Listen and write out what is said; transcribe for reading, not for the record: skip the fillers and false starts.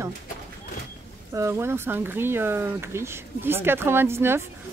Ouais, non, c'est un gris gris. 10,99.